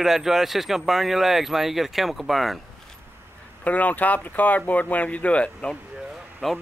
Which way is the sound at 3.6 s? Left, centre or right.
Left.